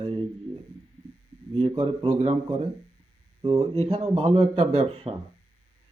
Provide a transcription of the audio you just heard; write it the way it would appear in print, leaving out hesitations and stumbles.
ইয়ে করে, প্রোগ্রাম করে। তো এখানেও ভালো একটা ব্যবসা।